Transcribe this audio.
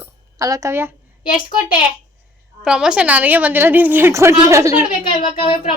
ಅಲ್ಲ ಕಾವ್ಯ? ಎಷ್ಟ್ ಕೊಟ್ಟೆ? ಪ್ರಮೋಷನ್ ನನಗೆ ಬಂದಿಲ್ಲ, ನಿನ್ಗೆ ಕೊಡ್ಲಿ ಅಲ್ಲಿ. ಕೊಡ್ಬೇಕಲ್ವಾ ಕಾವ್ಯ?